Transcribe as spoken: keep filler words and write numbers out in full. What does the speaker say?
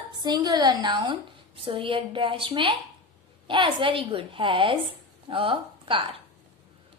Singular noun. So here dash में, yes, very good, has a car.